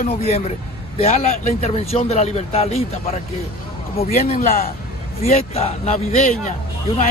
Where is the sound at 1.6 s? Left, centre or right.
Centre.